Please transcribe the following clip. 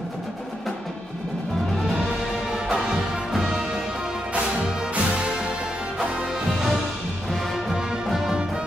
(no speech)